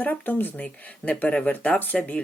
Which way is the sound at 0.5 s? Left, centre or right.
Left.